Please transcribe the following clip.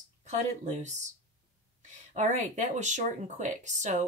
Cut it loose. All right, that was short and quick. So